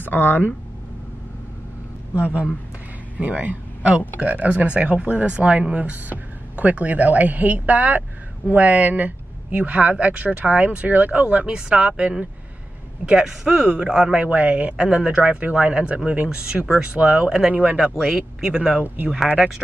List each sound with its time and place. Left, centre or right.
0.0 s speech: left
2.1 s speech: right
14.2 s speech: right
17.9 s speech: centre